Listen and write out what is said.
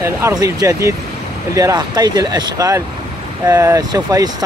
الأرضي الجديد اللي راه قيد الأشغال سوف.